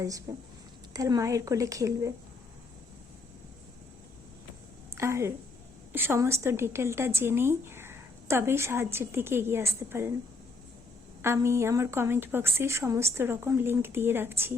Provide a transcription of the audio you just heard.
আসবে, তার মায়ের কোলে খেলবে। আর সমস্ত ডিটেলটা জেনেই তবেই সাহায্যের দিকে এগিয়ে আসতে পারেন। আমি আমার কমেন্ট বক্সে সমস্ত রকম লিঙ্ক দিয়ে রাখছি।